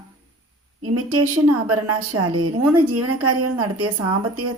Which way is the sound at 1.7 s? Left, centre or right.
Right.